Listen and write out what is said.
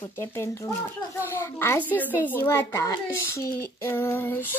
Pentru noi. Azi este ziua ta și